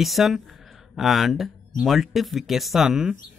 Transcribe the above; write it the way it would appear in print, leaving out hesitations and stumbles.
And multiplication.